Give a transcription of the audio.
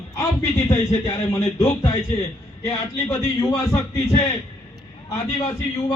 આપવીતી થઈ છે. ત્યારે મને દુઃખ થાય છે કે આટલી બધી યુવા શક્તિ છે, આદિવાસી યુવા.